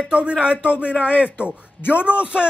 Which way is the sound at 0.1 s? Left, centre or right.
Right.